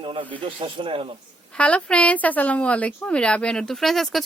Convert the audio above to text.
ওনার video শেষ হয় না এখনো। হ্যালো ফ্রেন্ডস, আসসালামু আলাইকুম। আমি রাবেয়া নুর। ফ্রেন্ডস, আজকে।